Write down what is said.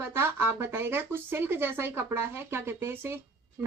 पता, आप बताइएगा। कुछ सिल्क जैसा ही कपड़ा है, क्या कहते हैं इसे,